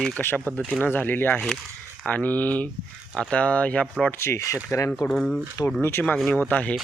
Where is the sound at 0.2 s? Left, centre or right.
Left.